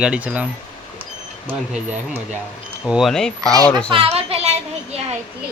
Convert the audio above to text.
ગાડી ચલાવ. બંધ થઈ જાય, શું મજા આવે. હોવો નહીં, પાવર ઓછો. પાવર પેલા થઈ ગયા એટલે.